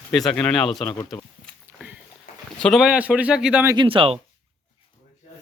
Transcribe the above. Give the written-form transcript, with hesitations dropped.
বেচা কেনা নিয়ে আলোচনা করতে পারো। ছোটো ভাই, আর সরিষা কী দামে কিনছাও?